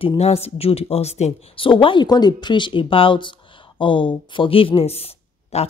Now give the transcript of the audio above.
Denounced Judy Austin. So why you come dey preach about forgiveness? That